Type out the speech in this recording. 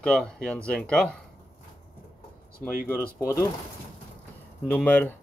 Janzenka z mojego rozpłodu numer